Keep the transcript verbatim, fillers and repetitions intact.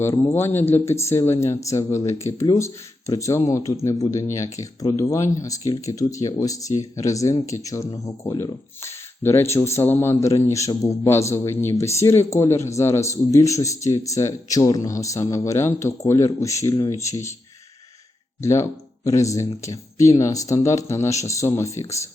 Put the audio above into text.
Армування для підсилення, це великий плюс. При цьому тут не буде ніяких продувань, оскільки тут є ось ці резинки чорного кольору. До речі, у Salamander раніше був базовий ніби сірий колір, зараз у більшості це чорного саме варіанту колір ущільнюючий для резинки. Піна стандартна наша Somafix.